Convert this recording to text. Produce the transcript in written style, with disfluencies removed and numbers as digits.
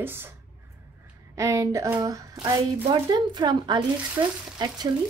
And I bought them from AliExpress actually.